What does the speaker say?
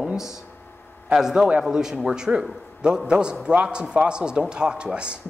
As though evolution were true. Those rocks and fossils don't talk to us.